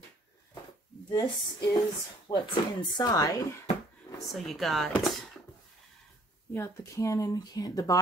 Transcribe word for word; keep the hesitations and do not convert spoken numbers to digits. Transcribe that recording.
This is what's inside. So you got, you got the Canon, can, the